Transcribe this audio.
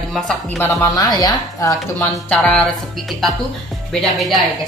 Dimasak di mana-mana ya, cuman cara resepi kita tuh beda-beda ya guys.